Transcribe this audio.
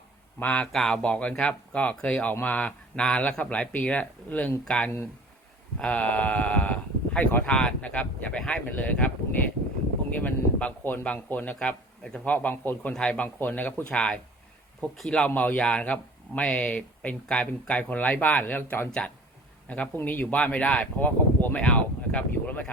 มากล่าวบอกกันครับ ก็เคยออกมานานแล้วครับหลายปีแล้วเรื่องการ ให้ขอทานนะครับ อย่าไปให้มันเลยครับพวกนี้มันบางคนบางคนนะครับเฉพาะบางคนคนไทยบางคนนะครับ ผู้ชาย พวกขี้เหล้าเมายานะครับ ไม่เป็นกลายเป็นคนไร้บ้านหรือจรจัด นะครับพวกนี้อยู่บ้านไม่ได้ เพราะว่าครอบครัวไม่เอานะครับ อยู่แล้วไม่ทำ